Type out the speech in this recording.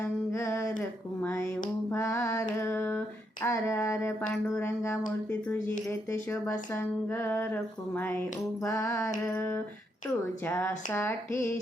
रखुमाई उभार. अर अर पांडुरंगा मूर्ती तुझी देते शोभा संग रखुमाई उभार. तुझ्यासाठी.